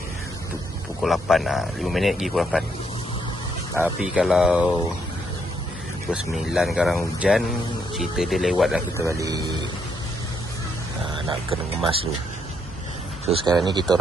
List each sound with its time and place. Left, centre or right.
1.0 s speech: centre
3.7 s speech: centre
6.3 s speech: centre
11.2 s speech: centre
13.3 s speech: centre